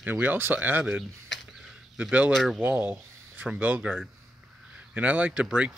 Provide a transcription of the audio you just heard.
And we also added the Bel Air wall from Belgard. And I like to break